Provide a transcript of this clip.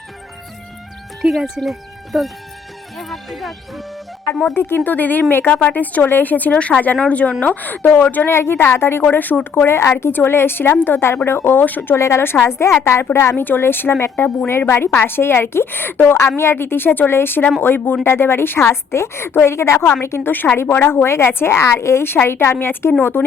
ঠিক আছে নে তোল। তার মধ্যে কিন্তু দিদির মেকআপ আর্টিস্ট চলে এসেছিলো সাজানোর জন্য। তো ওর জন্য আর কি তাড়াতাড়ি করে শ্যুট করে আর কি চলে এসেছিলাম। তো তারপরে ও চলে গেল সাজতে, আর তারপরে আমি চলে এসেছিলাম একটা বোনের বাড়ি পাশেই আর কি। তো আমি আর রীতিশা চলে এসেছিলাম ওই বোনটাদের বাড়ি সাজতে। তো এদিকে দেখো আমার কিন্তু শাড়ি পরা হয়ে গেছে, আর এই শাড়িটা আমি আজকে নতুন।